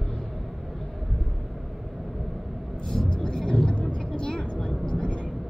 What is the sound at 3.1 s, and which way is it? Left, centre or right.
Vehicle, centre.